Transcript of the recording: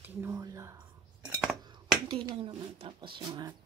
Tinola. Kunti lang naman. Tapos yung